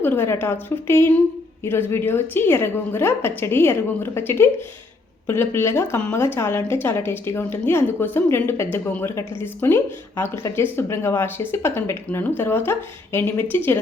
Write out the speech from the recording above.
Guruvayur talks 15. ఈరోజు video వచ్చి ఎర్ర గోంగూర పచ్చడి. ఎర్ర గోంగూర పచ్చడి పుల్ల పుల్లగా కమ్మగా చాలా అంటే చాలా టేస్టీగా ఉంటుంది. అందుకోసం రెండు పెద్ద గోంగూర కట్టలు తీసుకుని ఆకులు కట్ చేసి శుభ్రంగా వాష్ చేసి పక్కన పెట్టుకున్నాను. తర్వాత ఎండుమిర్చి,